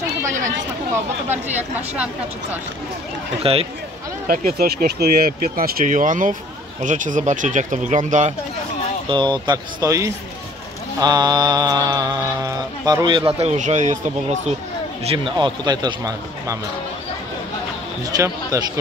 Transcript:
To chyba nie będzie smakowało, bo to bardziej jak maślanka czy coś. Okej. Takie coś kosztuje 15 juanów. Możecie zobaczyć, jak to wygląda. To tak stoi. A paruje dlatego, że jest to po prostu zimne. O, tutaj też mamy. Widzicie? Też.